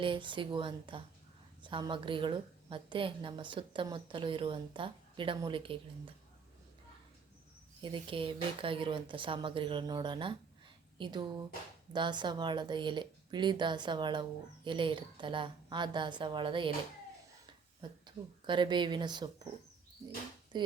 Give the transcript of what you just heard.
ಸಿಗುವಂಥ ಸಾಮಗ್ರಿಗಳು ಮತ್ತು ನಮ್ಮ ಸುತ್ತಮುತ್ತಲೂ ಇರುವಂಥ ಗಿಡಮೂಲಿಕೆಗಳಿಂದ. ಇದಕ್ಕೆ ಬೇಕಾಗಿರುವಂಥ ಸಾಮಗ್ರಿಗಳು ನೋಡೋಣ. ಇದು ದಾಸವಾಳದ ಎಲೆ, ಬಿಳಿ ದಾಸವಾಳ ಹೂವು ಎಲೆ ಇರುತ್ತಲ್ಲ, ಆ ದಾಸವಾಳದ ಎಲೆ ಮತ್ತು ಕರಿಬೇವಿನ ಸೊಪ್ಪು. ಇದು.